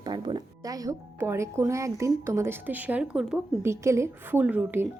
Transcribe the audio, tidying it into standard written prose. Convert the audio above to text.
পারবো না। যাই হোক, পরে কোনো একদিন তোমাদের সাথে শেয়ার করব বিকেলে ফুল রুটিন।